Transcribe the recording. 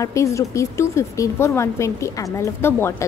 Is rupees 215 for 120 ml of the bottle.